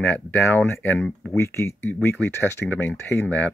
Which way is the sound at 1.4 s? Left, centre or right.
Left.